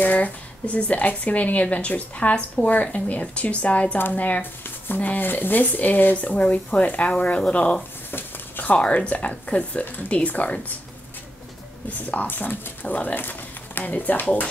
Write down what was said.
This is the Excavating Adventures passport, and we have two sides on there. And then this is where we put our little cards, because these cards. This is awesome. I love it. And it's a whole